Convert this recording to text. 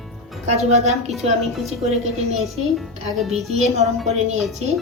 কাজু বাদাম কিছু আমি কুচি করে কেটে নিয়েছি, আগে ভিজিয়ে নরম করে নিয়েছি।